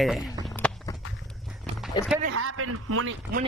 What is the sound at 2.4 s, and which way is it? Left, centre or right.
Speech, right.